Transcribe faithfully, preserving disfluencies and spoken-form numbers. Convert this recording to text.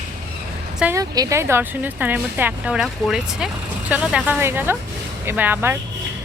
যাই হোক, এটাই দর্শনীয় স্থানের মধ্যে একটা ওরা করেছে। চলো, দেখা হয়ে গেল। এবার আবার।